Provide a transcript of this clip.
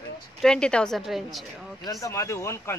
20,000 range. ఇదంతా మాది own.